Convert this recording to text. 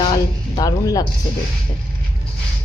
লাল, দারুণ লাগছে দেখতে।